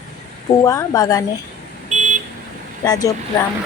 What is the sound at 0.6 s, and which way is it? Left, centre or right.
Speech, centre.